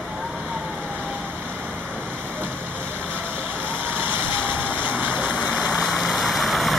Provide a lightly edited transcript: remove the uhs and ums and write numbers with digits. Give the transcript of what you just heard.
(no speech)